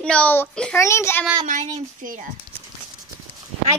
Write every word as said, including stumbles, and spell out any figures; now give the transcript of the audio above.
No, her name's Emma. My name's Jada. I